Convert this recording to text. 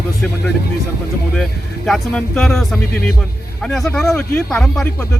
सदस्य मंडळींनी, सरपंच महोदय, त्याचनंतर समितीने पण, आणि असं ठरवलं की पारंपरिक पद्धती.